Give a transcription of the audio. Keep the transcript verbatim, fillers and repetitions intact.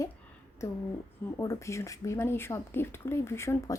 তো ওর ভীষণ মানে এই সব গিফটগুলোই ভীষণ।